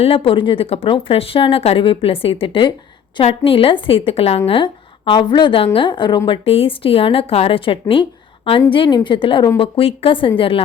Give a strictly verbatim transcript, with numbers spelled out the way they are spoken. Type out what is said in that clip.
நல்லா பொரிஞ்சதுக்கப்புறம் ஃப்ரெஷ்ஷான கருவேப்பிலை சேர்த்துட்டு சட்னியில் சேர்த்துக்கலாங்க. அவ்வளோதாங்க, ரொம்ப டேஸ்டியான கார சட்னி அஞ்சே நிமிஷத்தில் ரொம்ப குயிக்காக செஞ்சிடலாம்.